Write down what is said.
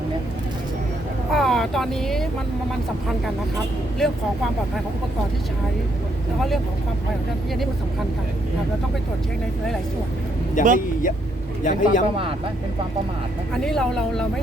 ตอนนี้มันสัมพันธ์กันนะครับ เรื่องของความปลอดภัยของอุปกรณ์ที่ใช้ แล้วก็เรื่องของความปลอดภัยของเจ้าหน้าที่อันนี้มันสัมพันธ์กันครับเราต้องไปตรวจเช็คในหลาย ๆ ส่วน อยากให้ เป็นความ ย้ำ ประมาทไหมเป็นความประมาทไหม อันนี้เราไม่